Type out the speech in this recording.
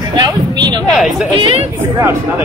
That was mean of Yeah, he's a grouch, not a